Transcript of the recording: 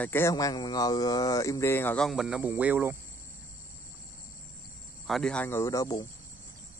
Kế không ăn mà ngồi im re, ngồi có một mình nó buồn queo luôn. Phải đi hai người đỡ buồn.